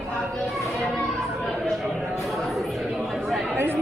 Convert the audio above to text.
I just